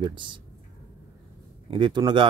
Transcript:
Birds. Hindi ito.